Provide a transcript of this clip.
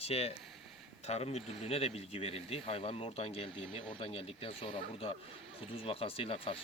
İlçe Tarım Müdürlüğü'ne de bilgi verildi. Hayvanın oradan geldiğini, oradan geldikten sonra burada kuduz vakasıyla karşı.